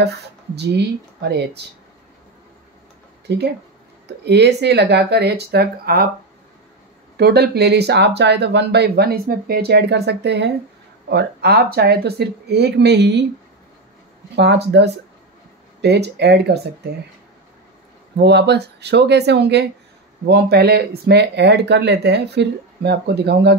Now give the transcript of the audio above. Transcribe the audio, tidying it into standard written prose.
F, G और H, ठीक है। तो A से लगाकर H तक आप टोटल प्लेलिस्ट आप चाहे तो 1 बाय 1 इसमें पेज ऐड कर सकते हैं, और आप चाहे तो सिर्फ एक में ही 5-10 पेज ऐड कर सकते हैं। वो वापस शो कैसे होंगे वो हम पहले इसमें ऐड कर लेते हैं, फिर मैं आपको दिखाऊंगा।